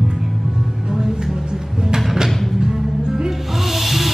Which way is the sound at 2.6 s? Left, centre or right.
Centre.